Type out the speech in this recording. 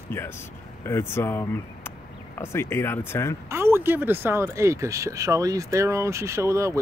Yes. It's, I'll say 8 out of 10. I would give it a solid 8 because Charlize Theron, she showed up.